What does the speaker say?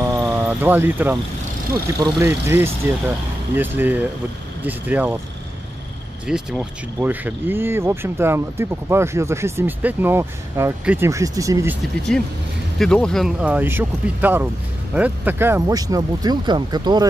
2 литра, ну, типа рублей 200, это если вот 10 реалов. 200, может, чуть больше. И, в общем-то, ты покупаешь ее за 6,75, но к этим 6,75 ты должен еще купить тару. Это такая мощная бутылка, которая